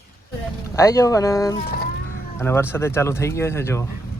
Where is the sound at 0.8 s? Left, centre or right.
Centre.